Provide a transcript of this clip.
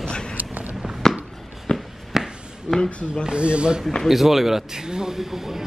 Luksuz, brate, jebati. Izvoli, brate.